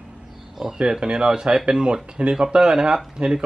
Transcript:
โอเค ตอนนี้เราใช้เป็นโหมดเฮลิคอปเตอร์นะครับเฮลิค